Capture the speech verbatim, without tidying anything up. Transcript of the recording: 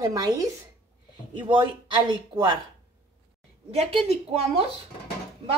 De maíz y voy a licuar. Ya que licuamos,